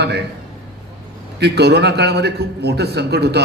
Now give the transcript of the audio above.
आहे की कोरोना काळामध्ये खूप मोठं संकट होतं.